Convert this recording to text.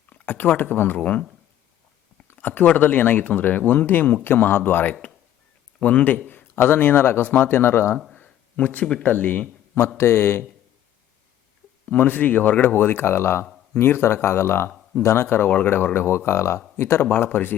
ಅಕ್ಕಿವಾಟಕ್ಕೆ ಬಂದರು. ಅಕ್ಕಿವಾಟದಲ್ಲಿ ಏನಾಗಿತ್ತು ಅಂದರೆ ಒಂದೇ ಮುಖ್ಯ ಮಹಾದ್ವಾರ ಇತ್ತು, ಒಂದೇ. ಅದನ್ನು ಏನಾರು ಅಕಸ್ಮಾತ್ ಏನಾರ ಮುಚ್ಚಿಬಿಟ್ಟಲ್ಲಿ ಮತ್ತೆ ಮನುಷ್ಯರಿಗೆ ಹೊರಗಡೆ ಹೋಗೋದಕ್ಕಾಗಲ್ಲ, ನೀರು ತರೋಕ್ಕಾಗಲ್ಲ, ದನಕರ ಒಳಗಡೆ ಹೊರಗಡೆ ಹೋಗೋಕ್ಕಾಗಲ್ಲ, ಈ ಥರ ಭಾಳ ಪರಿಸ್ಥಿತಿ.